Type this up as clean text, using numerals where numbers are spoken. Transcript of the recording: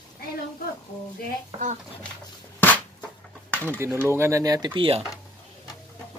Ay, lungkot. Pogi. Tinulungan na ni Ate Pia.